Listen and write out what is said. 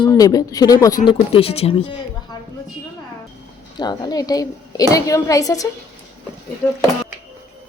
নেবে, তো সেটাই পছন্দ করতে এসেছি আমি। না তাহলে এটাই, এটার কিরকম প্রাইস আছে? এটা।